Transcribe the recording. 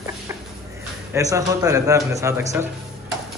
ऐसा होता रहता है अपने साथ अक्सर।